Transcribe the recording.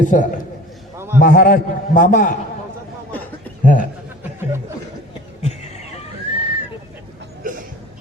महाराष्ट्र मामा. हा.